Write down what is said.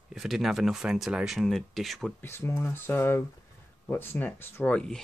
If I didn't have enough ventilation, the dish would be smaller. So what's next? Right, your